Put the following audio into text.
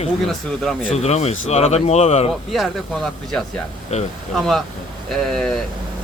Bugüne sığdıramayabiliriz. Sığdıramayız. Arada bir mola ver. Bir yerde konaklayacağız yani. Evet. Ama.